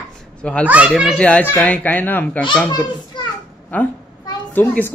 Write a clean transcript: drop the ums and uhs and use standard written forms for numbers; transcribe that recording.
सो हाल Friday म्हणजे आज कांय कांय ना आमकां काम कर. हाँ, तुम किसको?